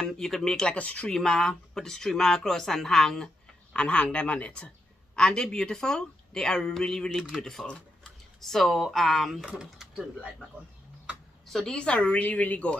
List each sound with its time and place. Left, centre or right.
0.0 s speech: centre
0.7 s speech: left
3.7 s a woman's voice: centre
9.4 s speech: centre
11.4 s a woman's voice: centre; by 12.7 s left